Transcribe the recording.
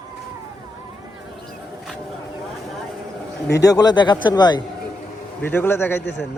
Video কলে দেখাচ্ছেন ভাই, ভিডিও কলে দেখাইতেছেন।